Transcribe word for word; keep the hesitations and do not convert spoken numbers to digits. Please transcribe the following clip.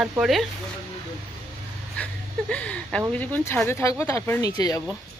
তারপরে এখন কিছুক্ষণ ছাদে থাকবো, তারপরে নিচে যাব।